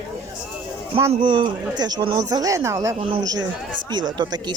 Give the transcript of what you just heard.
Манго теж воно зелене, але воно вже спіле, то такий.